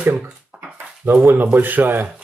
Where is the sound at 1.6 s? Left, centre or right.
Right.